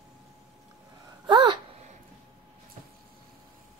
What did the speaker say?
Ah!